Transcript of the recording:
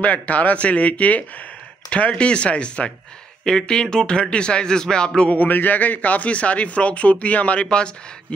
18 से लेके 30 साइज़ तक, 18 to 30 size इसमें आप लोगों को मिल जाएगा। ये काफ़ी सारी फ्रॉक्स होती है हमारे पास।